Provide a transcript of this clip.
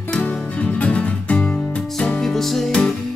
Some people say.